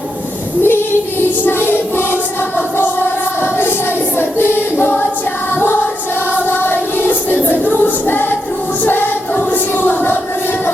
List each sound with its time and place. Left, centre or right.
0.6 s child singing: left
1.5 s music: left
4.2 s choir: left
6.5 s music: left